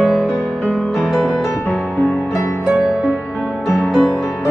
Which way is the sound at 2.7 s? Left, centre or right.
Centre.